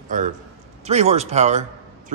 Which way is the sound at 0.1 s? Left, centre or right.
Right.